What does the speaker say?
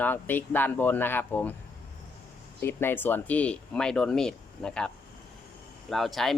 น้องติ๊กด้านบนนะครับผม ติดในส่วนที่ไม่โดนมีดนะครับ เราใช้